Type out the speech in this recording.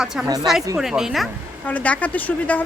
আচ্ছা, আমরা সাইড করে নেই না, তাহলে দেখাতে সুবিধা হবে।